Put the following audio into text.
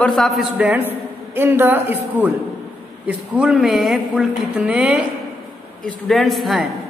Of students in the school, school में कुल कितने स्टूडेंट्स हैं।